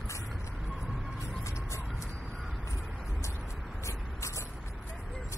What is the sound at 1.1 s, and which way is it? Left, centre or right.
Vehicle, left.